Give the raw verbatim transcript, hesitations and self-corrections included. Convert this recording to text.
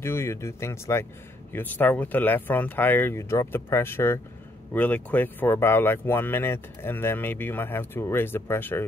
Do you do things like you start with the left front tire, you drop the pressure really quick for about like one minute, and then maybe you might have to raise the pressure.